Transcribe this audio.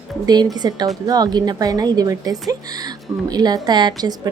దేనికి సెట్ అవుతుందో ఆ గిన్నె పైన ఇది పెట్టేసి ఇలా తయారు చేసి.